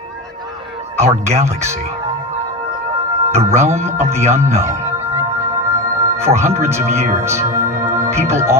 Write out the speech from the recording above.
Our galaxy, the realm of the unknown. For hundreds of years, people